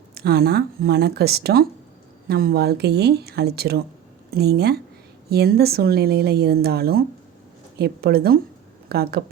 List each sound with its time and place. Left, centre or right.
0.1 s a woman's voice: right